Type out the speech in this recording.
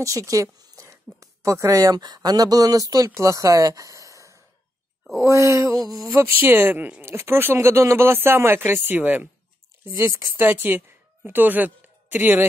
По краям. Она была настолько плохая. Ой, вообще, в прошлом году она была самая красивая. Здесь, кстати, тоже три.